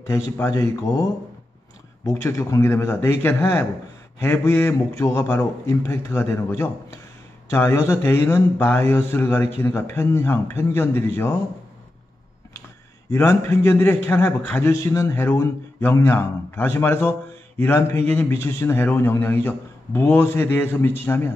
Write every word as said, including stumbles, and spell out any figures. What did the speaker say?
that이 빠져 있고 목적격 관계대명사 they can have, have의 목적어가 바로 임팩트가 되는 거죠. 자, 여기서 they는 bias를 가리키니까 편향, 편견들이죠. 이러한 편견들이 can have, 가질 수 있는 해로운 영향. 다시 말해서 이러한 편견이 미칠 수 있는 해로운 영향이죠. 무엇에 대해서 미치냐면.